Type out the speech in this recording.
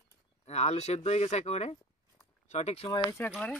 হ্যাঁ, আলু সেদ্ধ হয়ে গেছে একেবারে, সঠিক সময় হয়েছে একেবারে।